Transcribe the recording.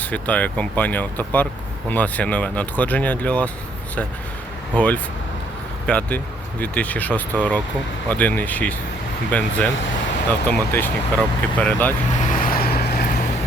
Вітає компанія "Автопарк". У нас є нове надходження для вас. Це Гольф 5 2006 року, 1,6 бензин, автоматичні коробки передач.